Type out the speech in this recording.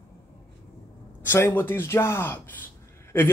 Same with these jobs. If